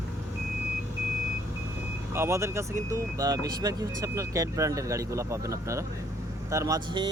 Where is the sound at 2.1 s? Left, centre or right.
Centre.